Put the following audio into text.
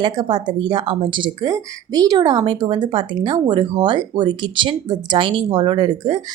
கிழக்க பார்த்த வீடாக அமைஞ்சிருக்கு. வீடோட அமைப்பு வந்து பார்த்திங்கன்னா ஒரு ஹால், ஒரு kitchen with dining ஹாலோடு இருக்குது.